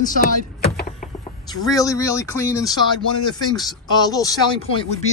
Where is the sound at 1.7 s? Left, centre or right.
Centre.